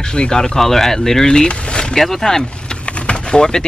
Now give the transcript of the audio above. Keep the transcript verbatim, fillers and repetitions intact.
Actually got a caller at literally, guess what time? four fifty.